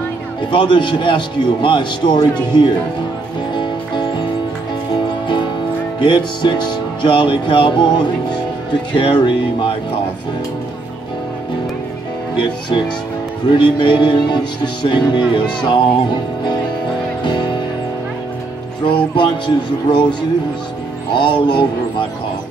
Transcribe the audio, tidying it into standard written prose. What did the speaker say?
If others should ask you my story to hear, get six jolly cowboys to carry my coffin. Get six pretty maidens to sing me a song. Throw bunches of roses all over my coffin.